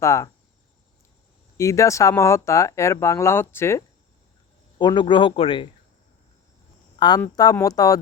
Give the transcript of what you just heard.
ইদা সামাহতা এর বাংলা হচ্ছে অনুগ্রহ করে। আন্তা।